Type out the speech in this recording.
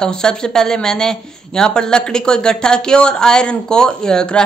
हूँ। सबसे पहले मैंने यहाँ पर लकड़ी को इकट्ठा किया और आयरन को।